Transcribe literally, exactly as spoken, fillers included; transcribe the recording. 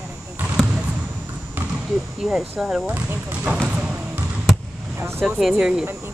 Do, you had still had a what? Incomplete lesson plan. I still can't hear you. An.